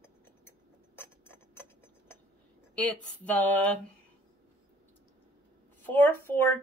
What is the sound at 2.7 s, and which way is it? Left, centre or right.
Speech, centre.